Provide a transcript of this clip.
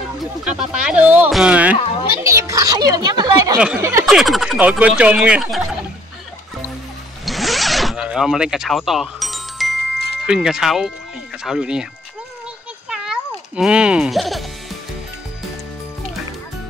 อ่ะป๊าป๊าดู มันหนีบขาอยู่อย่างเงี้ยมันเลยนะ อ๋อกลัวจมไง เรามาเล่นกระเช้าต่อ ขึ้นกระเช้านี่กระเช้าอยู่นี่ กระเช้า